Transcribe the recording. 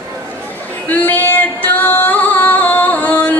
Metun.